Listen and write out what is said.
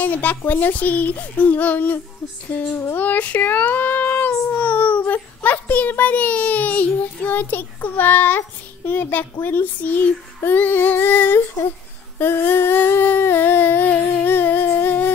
In the back window, she no to show. Must be the money if you take a in the back window, see.